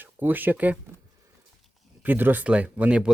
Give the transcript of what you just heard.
Кущики підросли. Вони були.